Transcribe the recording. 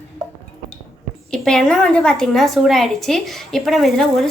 இப்போ எண்ணெய் வந்து பார்த்திங்கன்னா சூடாயிடுச்சு. இப்போ நம்ம இதில் ஒரு